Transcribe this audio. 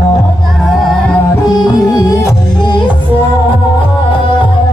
Ati.